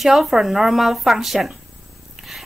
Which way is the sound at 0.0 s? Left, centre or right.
Centre.